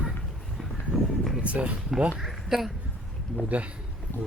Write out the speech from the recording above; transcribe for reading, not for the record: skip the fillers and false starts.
Оце, да? Да. Буде.